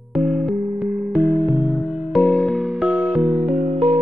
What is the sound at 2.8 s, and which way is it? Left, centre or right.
Music, right.